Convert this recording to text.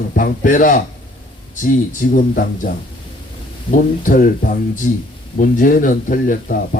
방 빼라. 지 지금 당장. 문틀 방지. 문재인은 틀렸다.